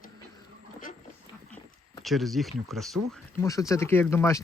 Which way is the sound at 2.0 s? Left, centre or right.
Centre.